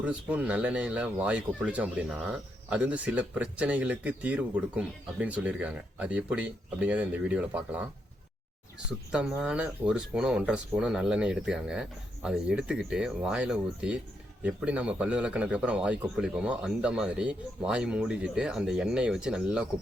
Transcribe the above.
ஒரு ஸ்பூன் நல்லெண்ணெயில் வாய் கொப்பளிச்சோம் அப்படின்னா அது வந்து சில பிரச்சனைகளுக்கு தீர்வு கொடுக்கும் அப்படின்னு சொல்லியிருக்காங்க. அது எப்படி அப்படிங்கிறத இந்த வீடியோவில் பார்க்கலாம். சுத்தமான ஒரு ஸ்பூனோ 1.5 ஸ்பூனோ நல்லெண்ணெய் எடுத்துக்காங்க. அதை எடுத்துக்கிட்டு வாயில் ஊற்றி எப்படி நம்ம பல்லு விளக்குனதுக்கப்புறம் வாய் கொப்பளிப்போமோ அந்த மாதிரி வாய் மூடிக்கிட்டு அந்த எண்ணெயை வச்சு நல்லா.